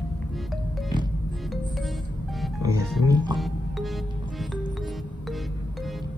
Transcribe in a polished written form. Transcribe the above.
おやすみ。